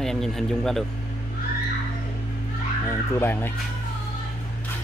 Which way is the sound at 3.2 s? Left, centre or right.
Centre.